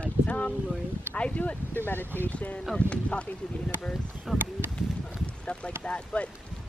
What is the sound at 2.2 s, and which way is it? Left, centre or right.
Speech, left.